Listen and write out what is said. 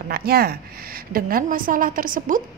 Ternaknya. Dengan masalah tersebut,